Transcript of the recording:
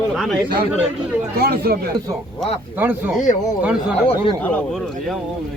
300, 200, 300, 300 ને પૂરું.